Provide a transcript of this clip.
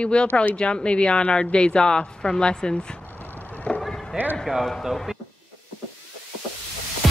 We will probably jump maybe on our days off from lessons. There it goes, Sophie.